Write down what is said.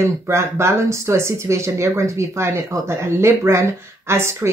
Balance to a situation, they're going to be finding out that a Libran has created.